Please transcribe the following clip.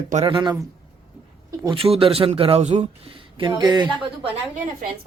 પરાઠાના ઓછું દર્શન કરાવશું, કેમ કે પેલા બધું બનાવી લે ને ફ્રેન્ચ.